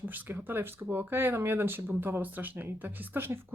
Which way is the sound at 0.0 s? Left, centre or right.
Right.